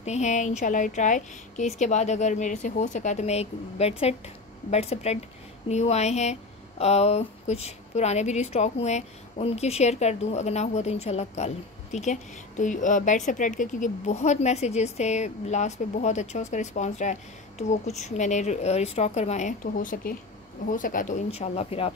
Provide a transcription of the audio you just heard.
हैं। इंशाल्लाह I try कि इसके बाद अगर मेरे से हो सका तो मैं एक bed set, bed spread new आए हैं, कुछ पुराने भी रिस्टॉक हुए हैं, उनकी शेयर कर दूँ। अगर ना हुआ तो इंशाल्लाह कल, ठीक है। तो बेड स्प्रेड के क्योंकि बहुत मैसेजेस थे लास्ट पे, बहुत अच्छा उसका रिस्पांस रहा है, तो वो कुछ मैंने रिस्टॉक करवाए हैं, तो हो सका तो इंशाल्लाह फिर आप।